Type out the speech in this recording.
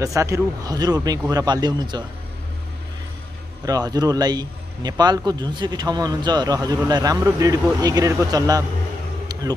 र साथीहरू, हजुरहरू पनि कुखुरा पाल्दै हुनुहुन्छ र हजुरहरूलाई नेपालको जुनसुकै ठाउँमा हुनुहुन्छ र हजुरहरूलाई राम्रो ब्रिडको ए ग्रेडको चल्ला।